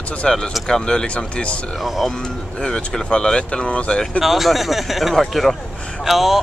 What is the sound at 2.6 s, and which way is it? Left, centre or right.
Speech, centre.